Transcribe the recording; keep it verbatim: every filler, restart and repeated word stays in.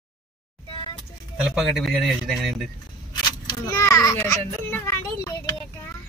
തലപ്പാക്കട്ടി ബിരിയാണി കഴിച്ചിട്ട് എങ്ങനെയുണ്ട്? അടിപൊളിയായിട്ടുണ്ട്.